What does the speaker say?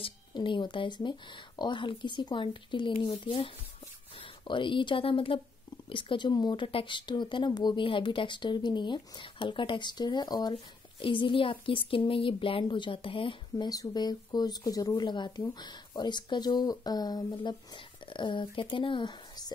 नहीं होता है इसमें, और हल्की सी क्वांटिटी लेनी होती है। और ये ज़्यादा मतलब इसका जो मोटा टेक्सचर होता है ना, वो भी हैवी टेक्सचर भी नहीं है, हल्का टेक्सचर है और इजीली आपकी स्किन में ये ब्लेंड हो जाता है। मैं सुबह को इसको ज़रूर लगाती हूँ। और इसका जो मतलब कहते हैं ना।